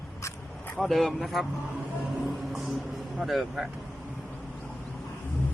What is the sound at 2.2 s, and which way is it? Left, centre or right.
Music, centre.